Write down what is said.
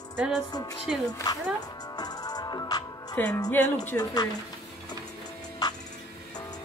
That just look chill, you know? 10. Yeah, look chill for you.